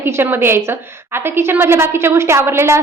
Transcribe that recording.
किचनमध्ये यायचं. आता किचनमधल्या बाकीच्या गोष्टी आवरलेल्या.